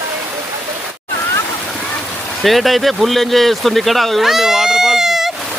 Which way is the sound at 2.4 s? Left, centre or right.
Centre.